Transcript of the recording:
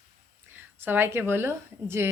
সবাইকে বলো যে।